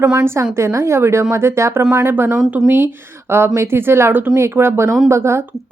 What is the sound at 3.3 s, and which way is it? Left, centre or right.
Speech, right.